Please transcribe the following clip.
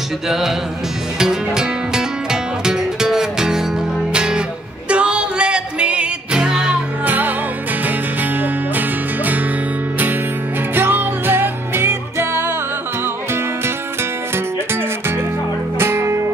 She does. Don't let me down. Don't let me down.